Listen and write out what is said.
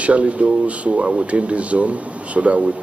Especially those who are within this zone, so that we